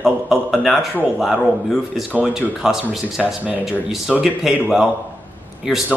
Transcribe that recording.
A natural lateral move is going to a customer success manager. You still get paid well. You're still